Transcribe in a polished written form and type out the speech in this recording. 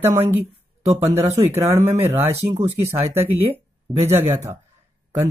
मांगी तो 1591 में राय सिंह को उसकी सहायता के लिए भेजा गया था।